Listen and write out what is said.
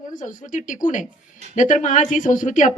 म्हणून संस्कृती टिकू नये, नाहीतर मग आज ही संस्कृती.